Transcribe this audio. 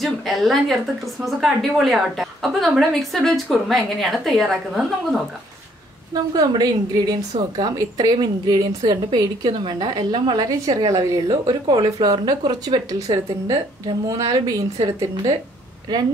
എല്ലാം ചേർത്ത് ക്രിസ്മസ് ഒക്കെ അടിപൊളിയാവട്ടെ. അപ്പോൾ നമ്മുടെ മിക്സഡ് വെജ് കുറുമ എങ്ങനെയാണ് തയ്യാറാക്കുന്നത് നമുക്ക് നോക്കാം. നമുക്ക് നമ്മുടെ ഇൻഗ്രീഡിയൻസ് നോക്കാം. ഇത്രയും ഇൻഗ്രീഡിയൻസ് കണ്ട് പേടിക്കൊന്നും വേണ്ട, എല്ലാം വളരെ ചെറിയ അളവിലേ ഉള്ളൂ. ഒരു കോളിഫ്ലവറിന്റെ കുറച്ച് പെറ്റൽസ് എടുത്തിട്ടുണ്ട്, 3-4 ബീൻസ് എടുത്തിട്ടുണ്ട്, 2